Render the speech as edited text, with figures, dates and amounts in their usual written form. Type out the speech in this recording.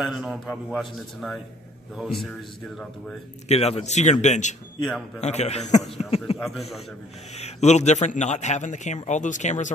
Planning on probably watching it tonight. The whole series, just get it out the way. Get it out of it. So you're going to binge? Yeah, I'm a binge watcher. I binge watch everything. A little different not having the camera, all those cameras.